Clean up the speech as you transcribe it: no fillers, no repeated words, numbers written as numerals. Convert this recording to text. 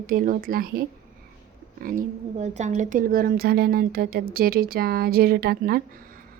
तेल ओतलं आहे आणि मग चांगलं तेल गरम झाल्यानंतर त्यात जिरे टाकणार.